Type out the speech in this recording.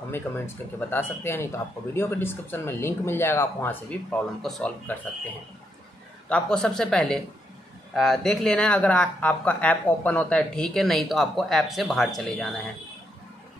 हमें कमेंट्स करके बता सकते हैं, नहीं तो आपको वीडियो के डिस्क्रिप्शन में लिंक मिल जाएगा, आप वहां से भी प्रॉब्लम को सॉल्व कर सकते हैं। तो आपको सबसे पहले देख लेना है, अगर आपका ऐप ओपन होता है ठीक है, नहीं तो आपको ऐप से बाहर चले जाना है।